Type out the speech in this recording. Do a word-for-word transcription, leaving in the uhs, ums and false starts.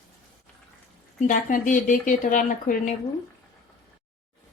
ঢাকনা দিয়ে ডেকে এটা রান্না করে নেব।